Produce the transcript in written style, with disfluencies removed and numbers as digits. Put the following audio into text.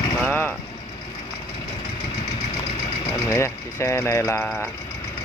Đó. Anh nghĩ nha, chiếc xe này là.